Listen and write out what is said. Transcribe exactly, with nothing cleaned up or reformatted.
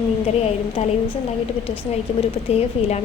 മീൻകറി ആയാലും തലേ ദിവസം ഉണ്ടാക്കിയിട്ട് പിറ്റേ ദിവസം കഴിക്കുമ്പോൾ ഒരു പ്രത്യേക ഫീലാണ്.